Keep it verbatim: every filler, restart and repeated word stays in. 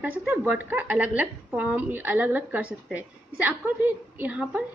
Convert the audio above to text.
कर सकते हैं, वर्ड का अलग अलग फॉर्म अलग अलग कर सकते हैं। जैसे आपको भी यहाँ पर।